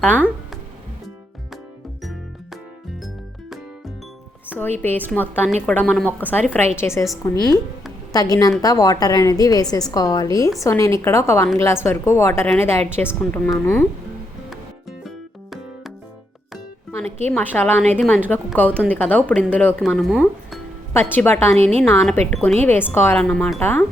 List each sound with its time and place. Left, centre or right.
0.0 s a sound: centre
4.8 s a woman's voice: centre
8.1 s a woman's voice: centre
14.5 s music: centre
17.3 s a woman's voice: centre
21.5 s a woman's voice: right
21.8 s a woman's voice: centre